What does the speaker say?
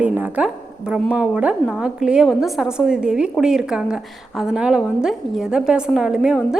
அப்படின்னாக்கா பிரம்மாவோட நாக்குலேயே வந்து சரஸ்வதி தேவி குடியிருக்காங்க. அதனால் வந்து எதை பேசினாலுமே வந்து.